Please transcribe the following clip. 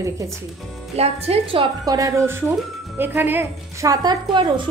রেখেছি। লাগছে চপ করা রসুন, এখানে 7-8 কোয়া রসুন।